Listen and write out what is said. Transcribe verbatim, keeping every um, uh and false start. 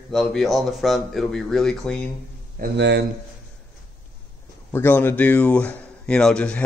That'll be on the front. It'll be really clean. And then we're going to do, you know, just